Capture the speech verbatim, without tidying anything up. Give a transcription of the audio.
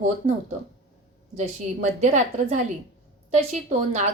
होत नव्हतं. जशी मध्यरात्र झाली तशी तो नाग.